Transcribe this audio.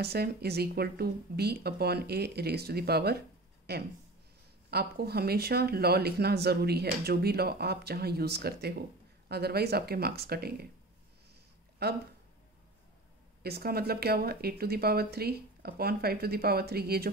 M is equal to b upon a raise to the power m। आपको हमेशा law लिखना ज़रूरी है, जो भी लॉ आप जहाँ यूज़ करते हो, अदरवाइज़ आपके मार्क्स कटेंगे। अब इसका मतलब क्या हुआ, 8 to the power 3 upon 5 to the power 3, ये जो